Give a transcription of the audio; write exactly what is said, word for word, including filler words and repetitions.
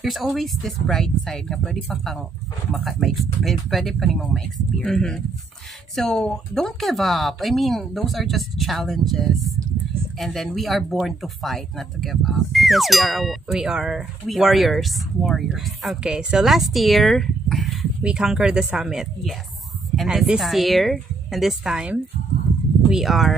There's always this bright side na pwede pa kang maka, ma- pwede pa nimong ma-experience. So, don't give up. I mean, those are just challenges. And then we are born to fight, not to give up. Yes, we are we are We are warriors. Warriors. Okay, so last year we conquered the summit. Yes. And, And this time, year and this time we are.